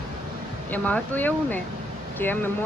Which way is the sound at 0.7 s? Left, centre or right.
Centre.